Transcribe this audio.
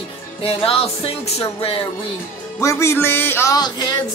In our sanctuary, where we lay our heads.